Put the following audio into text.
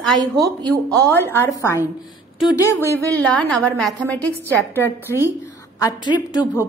I hope you all are fine. Today we will learn our mathematics chapter 3, A Trip to